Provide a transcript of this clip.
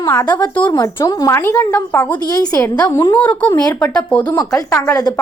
அதவத்தூர் மற்றும் மணிகண்டம் பகுதியை சேர்ந்த 300க்கும் மேற்பட்ட பொதுமக்கள் தங்களது